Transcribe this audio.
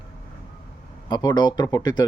അപ്പോൾ ഡോക്ടർ പൊട്ടിത്തെറിച്ചു.